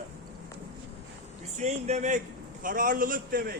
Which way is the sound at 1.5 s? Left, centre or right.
Right.